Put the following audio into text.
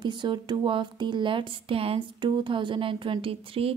Episode 2 of the Let's Dance 2023.